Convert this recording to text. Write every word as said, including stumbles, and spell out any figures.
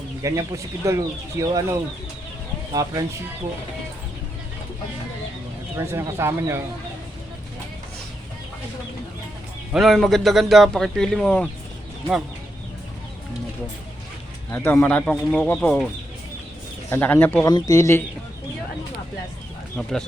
Ganyan po si Kidol, si ano, ah, Francis po. Ito Francis ang kasama niya. Ano, yung maganda-ganda, pakipili mo. Mark. Ano po. Ito, marami pang kumukuha po. Kanya-kanya po kami pili. Kuya, ano nga, plastic? Mga plus.